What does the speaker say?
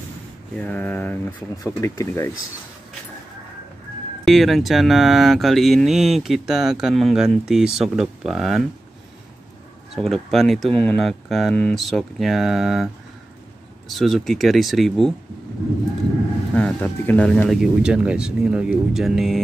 Ya, ngefok-ngefok dikit guys. Rencana kali ini kita akan mengganti sok depan. Sok depan itu menggunakan soknya Suzuki Carry 1000. Nah, tapi kendalanya lagi hujan guys. Ini lagi hujan nih.